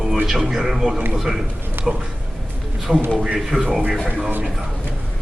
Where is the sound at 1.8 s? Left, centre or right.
Right.